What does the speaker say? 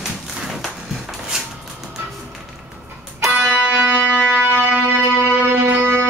(no speech)